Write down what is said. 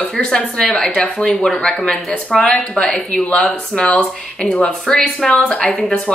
If you're sensitive, I definitely wouldn't recommend this product, but if you love smells and you love fruity smells, I think this